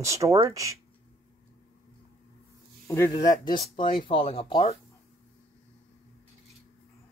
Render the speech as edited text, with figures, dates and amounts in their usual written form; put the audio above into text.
Storage due to that display falling apart.